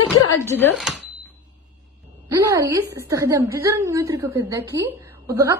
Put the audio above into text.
سكر على الجدر. للهريس استخدمت جدر النيوتريكوك الذكي وضغطت.